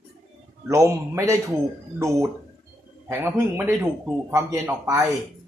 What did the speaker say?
ลมไม่ได้ถูกดูด แผงน้ำผึ้งไม่ได้ถูกดูดความเย็นออกไป